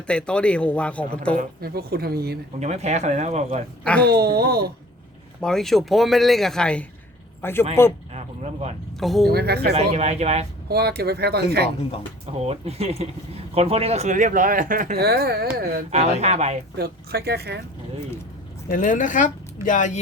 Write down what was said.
เตะโต๊ะดิโหวางของบนโต๊ะ ไม่พวกคุณทำอย่างนี้เนี่ย ผมยังไม่แพ้ใครเลยนะบอกก่อน โอ้โห บอลยิงฉุบเพราะว่าไม่ได้เล่นกับใครบอลยิงฉุบปุ๊บ ผมเริ่มก่อน โอ้โห ยังไม่แพ้ใคร กี่ใบกี่ใบกี่ใบ เพราะว่าเก็บไว้แพ้ตอน ครึ่ง แข่ง กองครึ่งกอง โอ้โห คนพวกนี้ก็คือเรียบร้อย เออเออ เอาไว้5ใบ เดี๋ยวค่อยแก้แค้น เฮ้ย อย่าลืมนะครับ อย่า